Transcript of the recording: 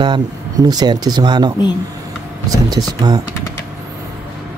1,175,000 ເນາະ. ແມ່ນ. 175,000.